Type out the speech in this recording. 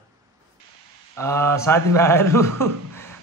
साथीभाइहरू।